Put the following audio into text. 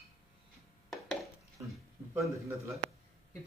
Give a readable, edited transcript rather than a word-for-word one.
இப்போ இந்த கிண்ணத்தில்.